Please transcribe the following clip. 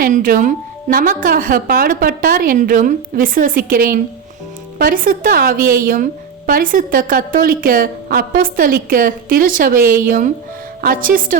என்றும் நமக்காக பாடுபட்டார் என்றும் விசுவசிக்கிறேன். பரிசுத்த ஆவியையும் பரிசுத்த கத்தோலிக்க அப்போஸ்தலிக்க திருச்சபையையும் அச்சிஷ்ட.